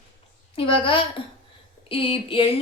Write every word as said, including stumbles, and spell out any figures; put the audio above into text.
ಇವಾಗ ಈ ಎಳ್ಳು.